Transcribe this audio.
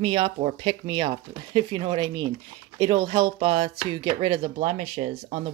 Me up or pick me up, if you know what I mean. It'll help to get rid of the blemishes on the